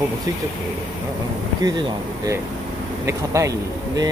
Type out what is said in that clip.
ほぼ垂直、90度になってて、で、硬い。で、